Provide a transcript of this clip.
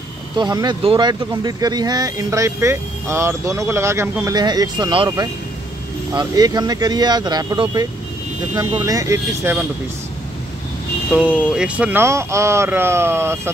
तो हमने दो राइड तो कंप्लीट करी है इन ड्राइव पे और दोनों को लगा के हमको मिले हैं 109 रुपये। और एक हमने करी है आज रैपिडो पे जिसमें हमको मिले हैं 87 रुपीज़। तो 109 और